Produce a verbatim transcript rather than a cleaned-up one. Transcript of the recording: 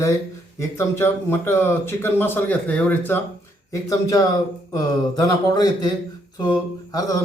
आहे. एक चमचा मट चिकन मसाला घेतला एव्हरेस्टचा, एक चमचा अ, धना पावडर घेते. सो अर्धा.